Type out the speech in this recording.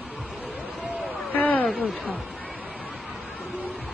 เออ พุทโธ